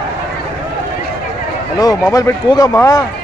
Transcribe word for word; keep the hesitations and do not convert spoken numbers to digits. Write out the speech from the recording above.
Hello, mobile ಬಿಟ್ಟು ಕೂಗಮ್ಮ.